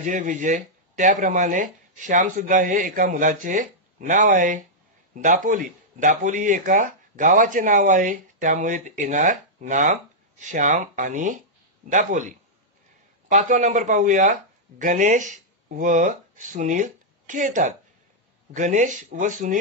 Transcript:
अजय, विजय, त्याप्रमाणे श्याम सुद्धा हे एका मुलाचे नाव आहे. दापोली, दापोली हे एका गावाचे नाव आहे, त्यामुळे येणार नाम श्याम आणि दापोली. पाचवा नंबर पाहूया. गणेश व सुनील खेळतात. गणेश व सुनील.